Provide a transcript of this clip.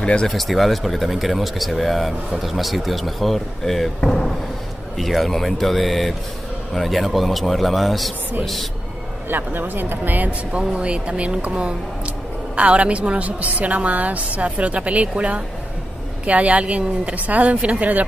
Posibilidades de festivales, porque también queremos que se vea cuantos más sitios mejor. Y llega el momento de, bueno, ya no podemos moverla más, pues la pondremos en internet, supongo, y también como ahora mismo nos obsesiona más hacer otra película, que haya alguien interesado en financiar otra.